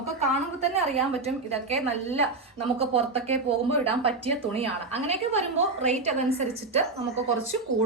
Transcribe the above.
നമുക്ക് കാണുമ്പോൾ തന്നെ അറിയാൻ പറ്റും ഇതൊക്കെ നല്ല നമുക്ക് പുറത്തൊക്കെ പോകുമ്പോൾ ഇടാൻ പറ്റിയ തുണിയാണ്. അങ്ങനെയൊക്കെ വരുമ്പോൾ റേറ്റ് അതനുസരിച്ചിട്ട് നമുക്ക് കുറച്ച് കൂടും.